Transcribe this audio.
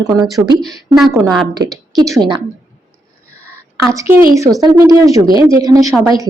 কোনো ছবি, না কোনো আপডেট, কিছুই না। আজকের এই সোশ্যাল মিডিয়ার যুগে যেখানে সবাই